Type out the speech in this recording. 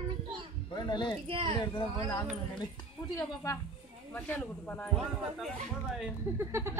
கூட்டிக்க பாப்பா, மச்சானு கூட்டு போனா.